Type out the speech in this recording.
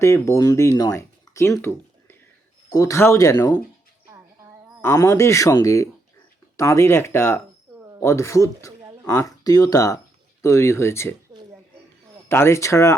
বন্দি নয়, কিন্তু কোথাও যেন আমাদের সঙ্গে তাদের একটা অদ্ভুত আত্মীয়তা তৈরি হয়েছে। তাদের ছাড়া।